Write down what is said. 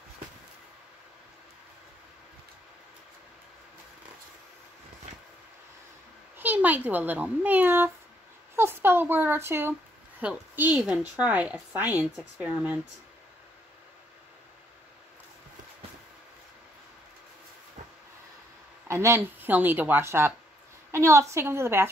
He might do a little math. He'll spell a word or two. He'll even try a science experiment. And then he'll need to wash up. And you'll have to take him to the bathroom.